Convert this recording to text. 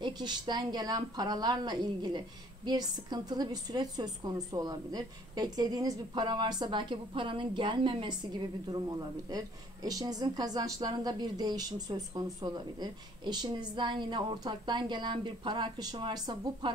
Ek işten gelen paralarla ilgili bir sıkıntılı bir süreç söz konusu olabilir. Beklediğiniz bir para varsa belki bu paranın gelmemesi gibi bir durum olabilir. Eşinizin kazançlarında bir değişim söz konusu olabilir. Eşinizden yine ortaktan gelen bir para akışı varsa bu para